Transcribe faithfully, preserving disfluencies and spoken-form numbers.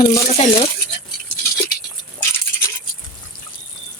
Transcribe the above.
বলো তাইলো।